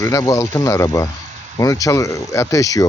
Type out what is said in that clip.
Bu altın araba. Bunu ateş yok.